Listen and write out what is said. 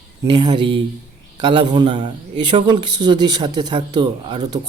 নেহারি, কালাভুনা এ সকল কিছু যদি সাথে থাকতো আরও তো।